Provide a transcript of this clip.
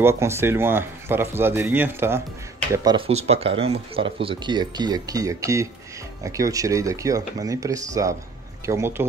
Eu aconselho uma parafusadeirinha, tá? Que é parafuso pra caramba. Parafuso aqui, aqui, aqui, aqui. Aqui eu tirei daqui, ó, mas nem precisava. Aqui é o motor.